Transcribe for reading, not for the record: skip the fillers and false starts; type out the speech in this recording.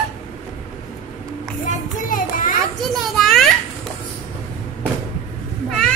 లజ్జ లేదా? లజ్జ లేదా?